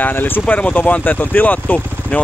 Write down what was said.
Eli supermotovanteet on tilattu, ne on.